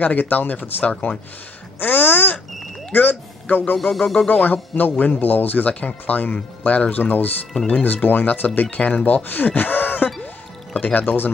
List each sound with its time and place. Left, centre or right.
0.0 s speech: left
1.8 s speech: left
3.7 s a sound: centre
4.3 s speech: left
8.6 s speech: left
9.6 s a sound: left
10.2 s music: left